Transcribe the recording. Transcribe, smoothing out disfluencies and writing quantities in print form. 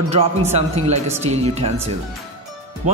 Or dropping something like a steel utensil.